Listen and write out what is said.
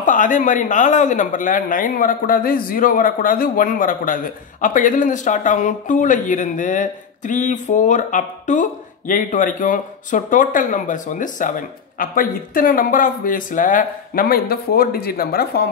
அப்போ அதே மாதிரி நாலாவது நம்பரில் 9 வரக்கூடாது, 0 வரக்கூடாது, 1 வரக்கூடாது. அப்போ எதுலேருந்து ஸ்டார்ட் ஆகும்? 2ல இருந்து 3, 4 அப் டு 8 வரைக்கும். So total numbers வந்து 7. அப்போ இத்தனை நம்பர் ஆஃப் வேஸில் நம்ம இந்த 4 டிஜிட் நம்பரை ஃபார்ம்.